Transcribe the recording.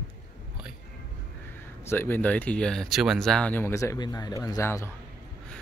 Dãy bên đấy thì chưa bàn giao, nhưng mà cái dãy bên này đã bàn giao rồi.